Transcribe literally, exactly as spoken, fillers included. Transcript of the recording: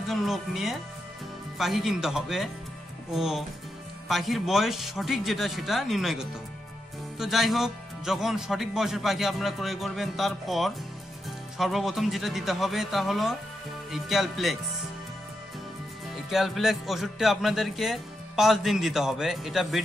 একজন লোক নিয়ে পাখি কিনতে হবে ও পাখির বয়স সঠিক যেটা সেটা নির্ণয় করতে হবে। তো যাই হোক, যখন সঠিক বয়সের পাখি আপনারা ক্রয় করবেন তারপর সর্বপ্রথম যেটা দিতে হবে তা হলো এই ক্যালপ্লেক্স। এই ক্যালপ্লেক্স ওষুধটি আপনাদেরকে পাঁচ দিন দিতে হবে। এটা।